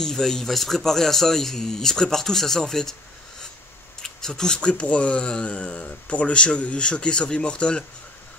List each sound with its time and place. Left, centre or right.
0.0 s speech: centre
4.0 s speech: centre